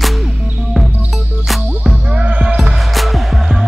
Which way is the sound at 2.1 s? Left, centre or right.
Right.